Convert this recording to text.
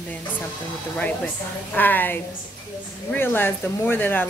then something with the right. But I realized the more that I